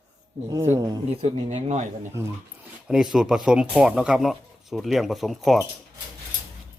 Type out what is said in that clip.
นี่สุดนี่สุดนี่แน่งน้อยบัดนี้ อันนี้สูตรผสมคอดเนาะครับเนาะสูตรเลี้ยงผสมคอด